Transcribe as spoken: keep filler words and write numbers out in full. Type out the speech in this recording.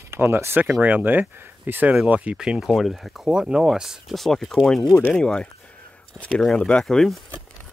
On that second round there, he sounded like he pinpointed quite nice, just like a coin would anyway. Let's get around the back of him.